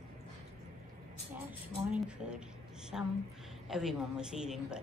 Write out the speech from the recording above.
Yes, morning food. Everyone was eating, but